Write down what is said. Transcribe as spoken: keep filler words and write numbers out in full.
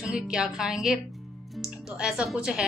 क्या खाएंगे, तो ऐसा कुछ है।